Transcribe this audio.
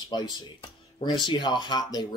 Spicy. We're going to see how hot they